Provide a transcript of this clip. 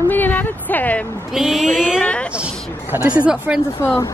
A million out of 10, bitch. This is what friends are for.